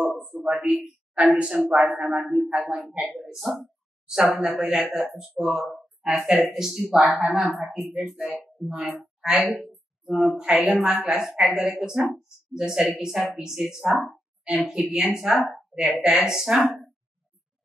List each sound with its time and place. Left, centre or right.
0.3 s a sound: centre
1.3 s a woman's voice: centre
2.2 s speech: centre
2.5 s speech: right
3.2 s a woman's voice: centre